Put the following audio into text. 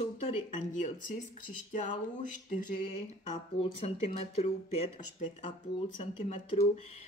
Jsou tady andílci z křišťálu 4,5 cm, 5 až 5,5 cm.